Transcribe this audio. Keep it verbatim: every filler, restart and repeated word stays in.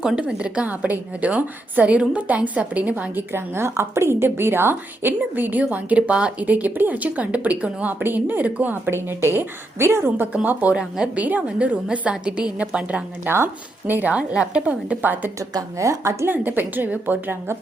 கொண்டு வந்திருக்கேன் அப்படின்னதும் சரி ரொம்ப thanks அப்படின்னு வாங்கிக்கிறாங்க. அப்படி இந்த வீரா என்ன வீடியோ வாங்கியிருப்பா, இதை எப்படியாச்சும் கண்டுபிடிக்கணும், அப்படி என்ன இருக்கும் அப்படின்னுட்டு வீரா ரூம் பக்கமாக போகிறாங்க. வீரா வந்து ரூமை சாத்திட்டு என்ன பண்ணுறாங்கன்னா நேராக லேப்டாப்பை வந்து பார்த்துட்டு இருக்காங்க. அதில் அந்த பென்ட்ரைவை போடுறாங்க.